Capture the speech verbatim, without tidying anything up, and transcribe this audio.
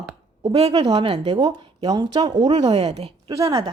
오백을 더하면 안 되고 영 점 오를 더해야 돼. 쪼잔하다.